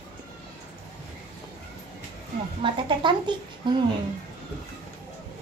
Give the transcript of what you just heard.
Mata Teteh cantik.